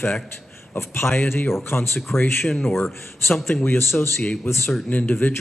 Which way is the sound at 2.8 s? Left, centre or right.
Left.